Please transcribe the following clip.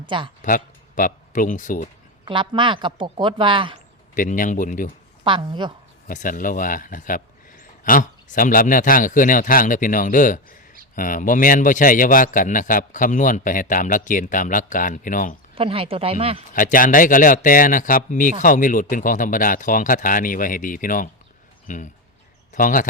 จ้ะ พักปรับปรุงสูตร กลับมากับปรากฏว่า เป็นยังบุญอยู่ ปังอยู่ ว่าสันละวานะครับ เอาสำหรับแนวทางก็คือแนวทางเด้อพี่น้องเด้อบ่แม่นบ่ใช่อย่าว่ากันนะครับคำนวณไปให้ตามหลักเกณฑ์ตามหลักการพี่น้อง เพิ่นให้ตัวใดมา อาจารย์ใดก็แล้วแต่นะครับ มีเข้ามีหลุดเป็นของธรรมดาทองคาถานี้ไว้ให้ดีพี่น้องทองคาถา